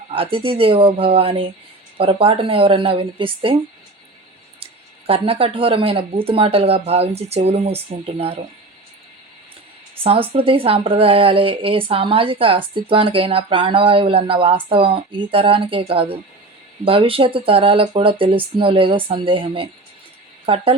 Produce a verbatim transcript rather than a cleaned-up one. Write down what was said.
అతిథి దేవోభవ అని పొరపాటున ఎవరన్నా వినిపిస్తే కర్ణకఠోరమైన బూతుమాటలుగా భావించి చెవులు మూసుకుంటున్నారు. సంస్కృతి సాంప్రదాయాలే ఏ సామాజిక అస్తిత్వానికైనా ప్రాణవాయువులన్న వాస్తవం ఈ తరానికే కాదు, భవిష్యత్తు తరాలకు కూడా తెలుస్తుందో లేదో సందేహమే. కట్టలు.